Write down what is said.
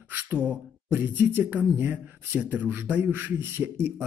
что «Придите ко мне, все труждающиеся и